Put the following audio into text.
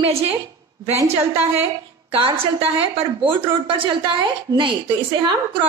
Image है, van चलता है, कार चलता है, पर बोट रोड पर चलता है नहीं, तो इसे हम क्रॉस।